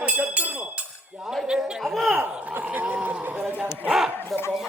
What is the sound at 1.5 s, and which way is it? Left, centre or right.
Chatter, centre.